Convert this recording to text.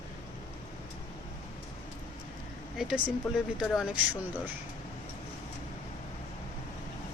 এটা সিম্পলের ভিতরে অনেক সুন্দর।